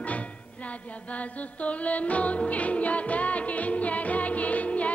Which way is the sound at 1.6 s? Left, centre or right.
Left.